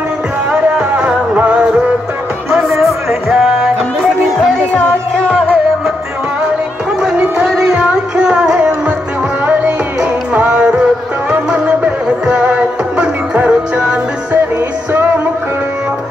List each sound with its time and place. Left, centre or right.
0.5 s music: centre
2.8 s music: centre
7.4 s music: centre
7.7 s music: centre
10.3 s music: centre